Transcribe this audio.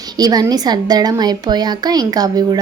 ఇవన్నీ సర్దడం అయిపోయాక ఇంకా అవి కూడా.